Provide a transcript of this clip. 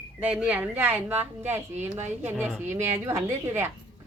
ได้เนี่ยน้ำยายเห็นบ่น้ำยายสีเห็นบ่เฮียนยายสีแม่อยู่หันเด้ทีแรก